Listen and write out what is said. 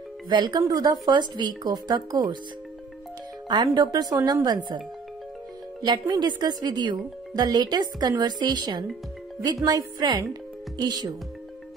Welcome to the first week of the course. I am Dr. Sonam Bansal. Let me discuss with you the latest conversation with my friend Ishu.